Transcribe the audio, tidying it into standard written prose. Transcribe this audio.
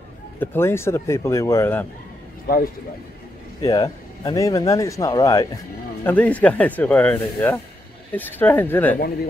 The police are the people who wear them. Supposed to be. Yeah, and even then it's not right. No. And these guys are wearing it, yeah? It's strange, isn't it?